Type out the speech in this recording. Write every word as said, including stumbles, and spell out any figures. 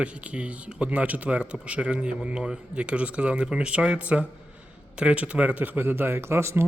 Який одна четверта по ширині, воно, як я вже сказав, не поміщається. Три четвертих виглядає класно.